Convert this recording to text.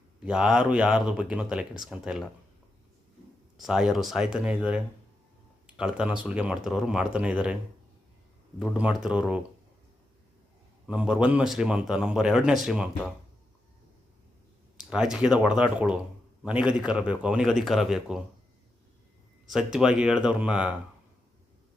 ಯಾರು ಯಾರ್ದ್ರ ಬಗ್ಗೆನೂ ತಲೆ ಕೆಡಿಸ್ಕೊಂತ ಇಲ್ಲ. ಸಾಯೋರು ಸಾಯ್ತಾನೇ ಇದ್ದಾರೆ, ಕಳ್ತನ ಸುಲಿಗೆ ಮಾಡ್ತಿರೋರು ಮಾಡ್ತಾನೇ ಇದ್ದಾರೆ, ದುಡ್ಡು ಮಾಡ್ತಿರೋರು ನಂಬರ್ 1 ಶ್ರೀಮಂತ, ನಂಬರ್ 2ನೇ ಶ್ರೀಮಂತ. ರಾಜಕೀಯದ ಹೊಡೆದಾಟ್ಗಳು, ನನಗೆ ಅಧಿಕಾರ ಬೇಕು, ಅವನಿಗೆ ಅಧಿಕಾರ ಬೇಕು. ಸತ್ಯವಾಗಿ ಹೇಳ್ದವ್ರನ್ನ.